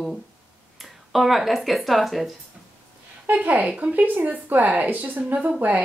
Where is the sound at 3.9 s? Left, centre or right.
Right.